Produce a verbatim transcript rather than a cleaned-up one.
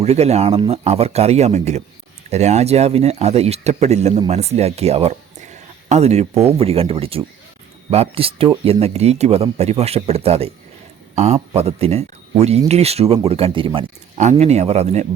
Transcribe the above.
മുഴുകലാണെന്ന് അവർക്കറിയാമെങ്കിലും രാജാവിന് അത് ഇഷ്ടപ്പെടില്ലെന്ന് മനസ്സിലാക്കിയ അവർ അതിനൊരു പോംവഴി കണ്ടുപിടിച്ചു. ബാപ്റ്റിസ്റ്റോ എന്ന ഗ്രീക്ക് പദം പരിഭാഷപ്പെടുത്താതെ ആ പദത്തിന് ഒരു ഇംഗ്ലീഷ് രൂപം കൊടുക്കാൻ തീരുമാനിച്ചു. അങ്ങനെ അവർ അതിന്.